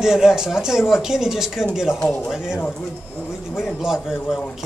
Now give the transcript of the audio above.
Did excellent. I tell you what, Kenny just couldn't get a hold. You know, we didn't block very well when Kenny.